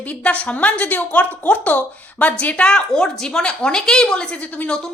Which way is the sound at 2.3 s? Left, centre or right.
Left.